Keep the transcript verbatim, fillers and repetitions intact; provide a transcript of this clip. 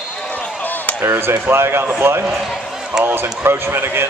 There is a flag on the play. Calls encroachment again.